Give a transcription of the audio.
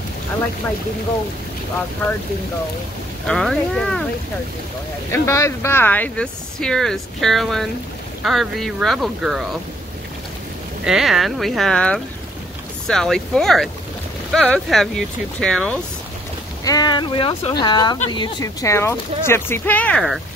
I like my bingo, card bingo. Oh, yeah. Card bingo, and by the by, this here is Carolyn RV Rebel Girl. And we have Sally Forth. Both have YouTube channels. And we also have the YouTube channel Gypsy Pear.